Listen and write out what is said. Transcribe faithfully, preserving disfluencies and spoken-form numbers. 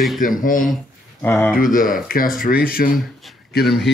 Take them home, Uh-huh. do the castration, get them.